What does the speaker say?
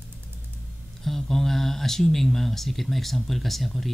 Kung assuming mga kasikit, may example kasi ako rito.